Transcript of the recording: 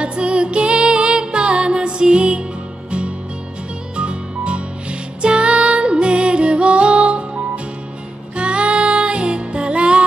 つけっぱなし。チャンネルを変えたら。